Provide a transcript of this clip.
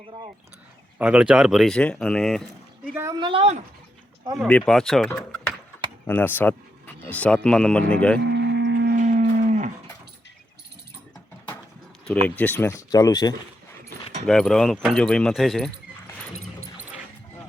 આગળ ચાર ભરી છે અને બે પાછળ અને આ સાતમા નંબરની ગાય. થોડું એડજસ્ટમેન્ટ ચાલુ છે. ગાય ભરવાનું પંજોભાઈ મથે છે.